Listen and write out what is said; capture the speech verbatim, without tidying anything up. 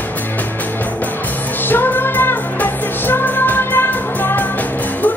Séchons nos larmes, séchons nos larmes.